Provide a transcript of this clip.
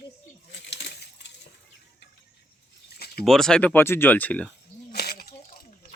বর্ষায় তো প্রচুর জল ছিল।